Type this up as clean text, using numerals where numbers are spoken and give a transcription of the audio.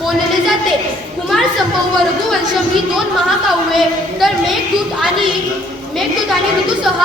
बोलले जाते. कुमार संभव व रघुवंशम ही दोन महाकाव्ये, तर मेघदूत आणि ऋतुसंहार.